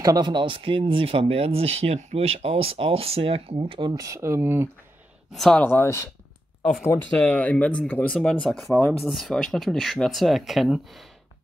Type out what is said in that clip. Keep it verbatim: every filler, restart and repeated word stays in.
Ich kann davon ausgehen, sie vermehren sich hier durchaus auch sehr gut und ähm, zahlreich. Aufgrund der immensen Größe meines Aquariums ist es für euch natürlich schwer zu erkennen,